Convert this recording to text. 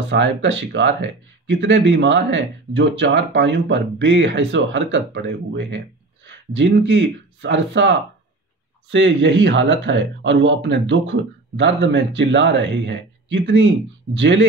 मसाइब का शिकार है। कितने बीमार हैं जो चारपाइयों पर बेहिस हरकत पड़े हुए हैं, जिनकी अरसा से यही हालत है और वो अपने दुख दर्द में चिल्ला रहे हैं। कितनी जेलें।